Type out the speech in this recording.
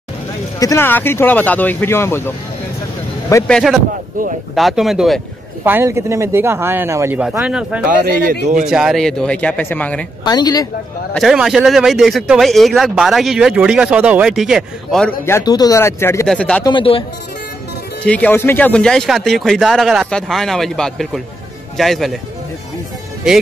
कितना आखिरी थोड़ा बता दो, एक वीडियो में बोल दो भाई। 65 दांतों में दो है। फाइनल कितने में देगा? हाँ या ना वाली बात। फाइनल। चार है ये दो है। ये चार है ये दो है। क्या पैसे मांग रहे हैं पानी के लिए? अच्छा भाई माशाल्लाह से भाई देख सकते हो भाई 1,12,000 की जो है जोड़ी का सौदा हुआ है, ठीक है। और यार तू तो जरा चढ़ जा, 10 दांतों में दो है, ठीक है। और उसमें क्या गुंजाइश कहाँ आती है खरीदार अगर आता है? हाँ ना वाली बात, बिल्कुल जायज़ वाले। एक।